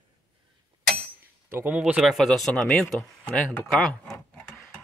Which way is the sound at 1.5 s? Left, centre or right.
Right.